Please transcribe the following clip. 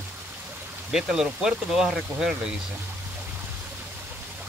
Vete al aeropuerto, me vas a recoger, le dice.